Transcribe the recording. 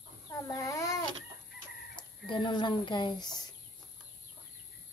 Mama. Ganun lang, guys.